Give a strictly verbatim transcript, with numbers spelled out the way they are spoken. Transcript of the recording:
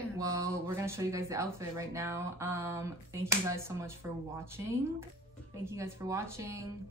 Well, we're gonna show you guys the outfit right now. Um, thank you guys so much for watching. Thank you guys for watching.